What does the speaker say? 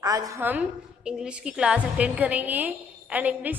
आज हम इंग्लिश की क्लास अटेंड करेंगे एंड इंग्लिश।